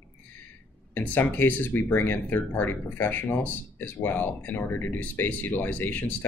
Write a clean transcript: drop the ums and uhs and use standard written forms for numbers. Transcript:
In some cases, we bring in third-party professionals as well in order to do space utilization studies.